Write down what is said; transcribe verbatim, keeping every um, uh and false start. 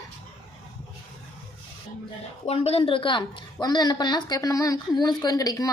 ஒன்பதுன்னு இருக்கா? ஒன்பது என்ன பண்ணலாம்? ஸ்கொயர் பண்ணும்போது நமக்கு மூணு ஸ்கொயர் கிடைக்குமா?